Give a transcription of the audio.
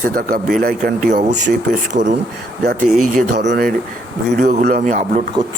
থাকা বেল আইকনটি অবশ্যই প্রেস করুন, যাতে এই যে ধরনের ভিডিওগুলো আমি আপলোড করছি।